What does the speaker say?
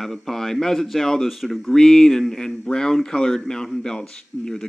Yavapai, Mazatzal, those sort of green and brown colored mountain belts near the